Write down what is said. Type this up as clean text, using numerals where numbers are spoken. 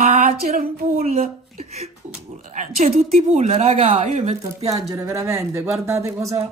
C'era un pull. Cioè, tutti i pull, raga. Io mi metto a piangere, veramente. Guardate cosa.